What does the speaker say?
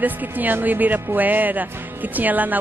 Que tinha no Ibirapuera, que tinha lá na